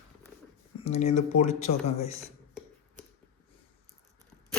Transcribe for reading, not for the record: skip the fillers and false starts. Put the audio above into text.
ഇനി ഇത് പൊളിച്ചു നോക്കാം ഗൈസ്.